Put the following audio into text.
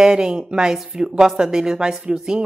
Mais frio, gosta deles mais friozinho.